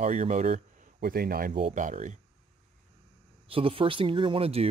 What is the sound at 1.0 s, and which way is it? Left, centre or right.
Speech, right.